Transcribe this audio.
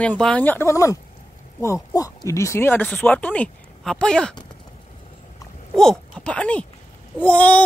Yang banyak teman-teman. Wow, wah, di sini ada sesuatu nih. Apa ya? Wow, apaan nih? Wow.